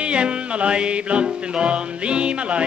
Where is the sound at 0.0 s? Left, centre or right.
Right.